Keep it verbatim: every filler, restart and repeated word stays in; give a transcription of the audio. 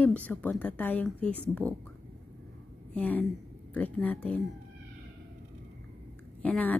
So, punta tayong Facebook. Ayan, click natin. Yan ang